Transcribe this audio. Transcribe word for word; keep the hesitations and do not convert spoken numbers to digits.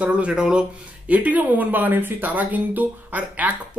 হলো, সেটা হলো এটিকে মোহনবাগান এফসি, তারা কিন্তু আর এক।